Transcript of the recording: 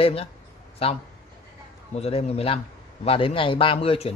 Đêm nhá. Xong. 1 giờ đêm ngày 15 và đến ngày 30 chuyển.